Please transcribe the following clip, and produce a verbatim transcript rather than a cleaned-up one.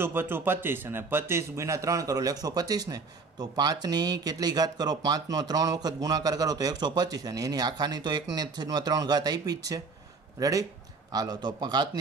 પચું પચીસ અને પચીસ ગુણ્યા ત્રણ કરો એટલે એકસો પચીસ ને. તો પાંચની કેટલી ઘાત કરો? પાંચનો ત્રણ વખત ગુણાકાર કરો તો એકસો પચીસ, અને એની આખાની તો એકને છેદમાં ત્રણ ઘાત આપી જ છે. રેડી? હાલો, તો ઘાતની.